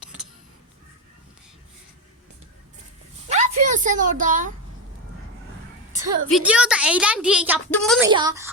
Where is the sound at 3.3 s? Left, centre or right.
Centre.